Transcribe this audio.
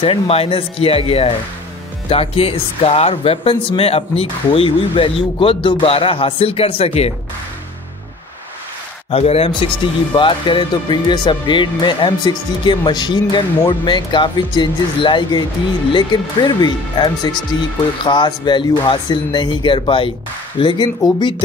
Minus किया गया है ताकि स्कार वेपन्स में अपनी खोई हुई वैल्यू को दोबारा हासिल कर सके। अगर M60 की बात करें तो प्रीवियस अपडेट में M60 के machine gun mode में काफ़ी चेंजेस लाई गई थी, लेकिन फिर भी M60 कोई ख़ास वैल्यू हासिल नहीं कर पाई। लेकिन OB।